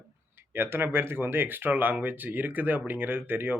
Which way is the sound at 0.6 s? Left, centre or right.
Right.